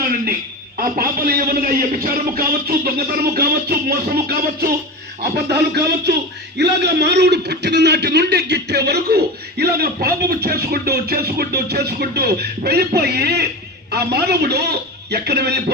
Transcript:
ఆ పాపలు ఏమనగా వ్యభిచారము కావచ్చు, దొంగతనము కావచ్చు, మోసము కావచ్చు, అబద్ధాలు కావచ్చు. ఇలాగా మానవుడు పుట్టిన నాటి నుండి గిట్టే వరకు ఇలాగ పాపము చేసుకుంటూ చేసుకుంటూ చేసుకుంటూ వెళ్ళిపోయి ఆ మానవుడు ఎక్కడ వెళ్ళిపో?